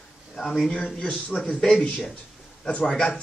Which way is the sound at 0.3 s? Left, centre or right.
Centre.